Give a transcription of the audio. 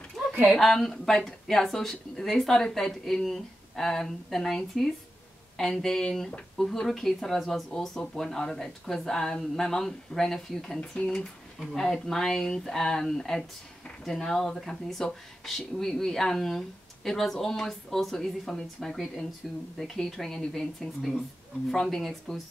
Okay. But yeah, so they started that in the 90s, and then Uhuru Caterers was also born out of that because my mom ran a few canteens at mines, at Denel, the company. So it was almost also easy for me to migrate into the catering and eventing space from being exposed.